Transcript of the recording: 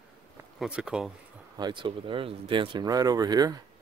What's it called? Heights over there, and dancing right over here.